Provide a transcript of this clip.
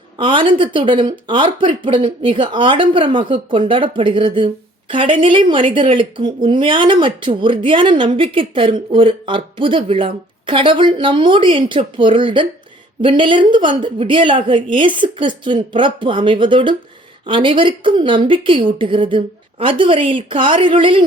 ஆனந்தத்துடனும் ஆர்ப்பரிப்புடனும் மிக ஆடம்பரமாக கொண்டாடப்படுகிறது. கடைநிலை மனிதர்களுக்கும் உண்மையான மற்றும் உறுதியான நம்பிக்கை தரும் ஒரு அற்புத விழா. கடவுள் நம்மோடு என்ற பொருளுடன் விண்ணிலிருந்து வந்த விடியலாக இயேசு கிறிஸ்துவின் பிறப்பு அமைவதோடு அனைவருக்கும் நம்பிக்கை ஊட்டுகிறது. அதுவரையில் காரிருளில்.